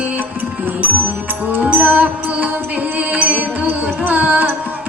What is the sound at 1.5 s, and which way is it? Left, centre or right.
Music, right.